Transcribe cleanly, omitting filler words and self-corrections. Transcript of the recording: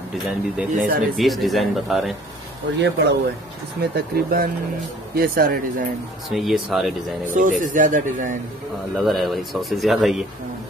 Design भी देख लें, इसमें 20 डिज़ाइन बता रहे हैं। और ये पड़ा हुआ है, इसमें तकरीबन ये सारे डिज़ाइन, इसमें ये सारे डिज़ाइन है, 100 से ज़्यादा डिज़ाइन। हाँ, लग रहा है भाई 100 से ज़्यादा ही है।